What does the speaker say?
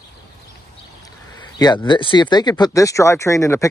Yeah, see, if they could put this drivetrain in a pickup